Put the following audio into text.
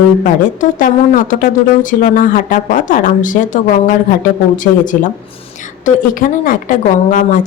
ওই পারে। তো তেমন অতটা দূরেও ছিল না, হাঁটা পথ, আরামসে তো গঙ্গার ঘাটে পৌঁছে গেছিলাম। তো এখানে না একটা গঙ্গা মাছ।